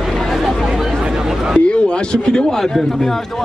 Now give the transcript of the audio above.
Eu acho que deu Adam, né?